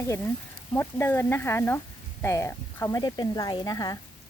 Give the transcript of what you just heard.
เห็นมดเดินนะคะเนาะแต่เขาไม่ได้เป็นไรนะคะ